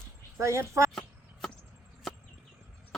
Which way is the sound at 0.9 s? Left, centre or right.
Centre.